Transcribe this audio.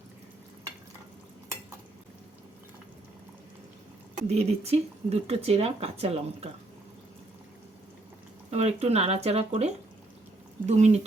দিয়ে দিচ্ছি দুটো চেরা কাঁচা লঙ্কা। এবার একটু নাড়াচাড়া করে 2 মিনিট।